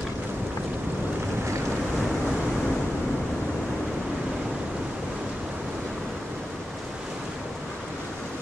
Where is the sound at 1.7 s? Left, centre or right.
Centre.